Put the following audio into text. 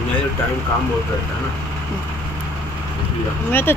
नहीं, टाइम काम बहुत रहता है ना, इसलिए। मैं तो।